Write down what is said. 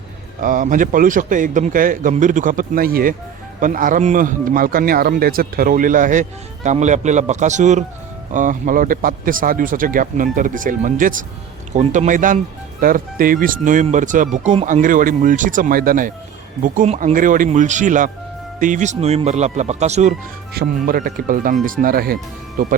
म्हणजे पळू शकतो, एकदम काय गंभीर दुखापत नाही आहे, पण आराम, मालकांनी आराम द्यायचं ठरवलेलं आहे. त्यामुळे आपल्याला बकासूर मला वाटते 5 ते 6 दिवसाच्या गॅपनंतर दिसेल. म्हणजेच कोणतं मैदान, तर 23 नोव्हेंबरचं भुकुम आंग्रेवाडी मुळशीचं मैदान आहे. भुकुम आंग्रेवाडी मुळशीला 23 नोव्हेंबरला आपला बकासूर 100% पलताना दिसणार आहे. तोपर्यंत.